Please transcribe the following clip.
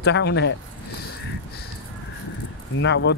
Down it. Now we'll